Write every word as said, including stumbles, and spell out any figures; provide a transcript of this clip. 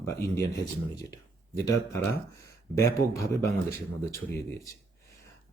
বা ইন্ডিয়ান হেজমনি যেটা যেটা তারা ব্যাপকভাবে বাংলাদেশের মধ্যে ছড়িয়ে দিয়েছে।